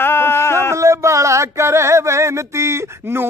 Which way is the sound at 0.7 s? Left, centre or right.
Right.